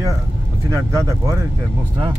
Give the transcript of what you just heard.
A finalidade agora é mostrar.